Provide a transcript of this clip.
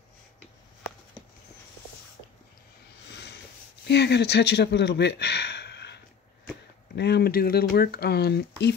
Yeah, I gotta touch it up a little bit. Now I'm gonna do a little work on E.